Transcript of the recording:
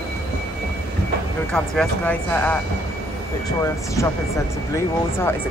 Here we come to the escalator at Victoria Shopping Centre Bluewater. It's a